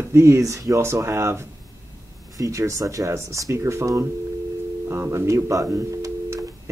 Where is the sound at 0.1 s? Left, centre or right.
Right.